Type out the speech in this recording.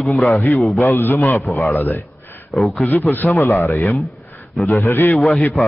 ګمراهي وبال زما په غاړه دی، او که زه په سمه لاره یم نو د هغې وحی په.